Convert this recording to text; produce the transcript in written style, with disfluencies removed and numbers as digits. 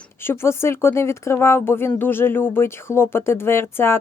щоб Василько не відкривав, бо він дуже любить хлопати дверцята.